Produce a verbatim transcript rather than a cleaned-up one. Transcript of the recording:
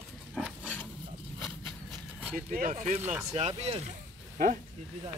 Geht wieder Film nach Serbien? Hä? Geht wieder.